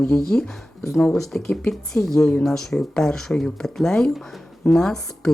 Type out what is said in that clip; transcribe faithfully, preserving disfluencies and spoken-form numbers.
Її знову ж таки під цією нашою першою петлею на спиці.